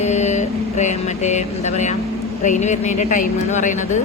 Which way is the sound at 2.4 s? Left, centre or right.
Left.